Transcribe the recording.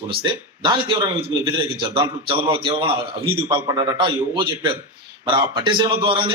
వస్తే దాన్ని తీవ్రంగా వ్యతిరేకించారు. దాంట్లో చంద్రబాబు తీవ్రమైన అవినీతికి పాల్పడ్డాడట ఏవో చెప్పారు. మరి ఆ పట్టిసీమ ద్వారానే.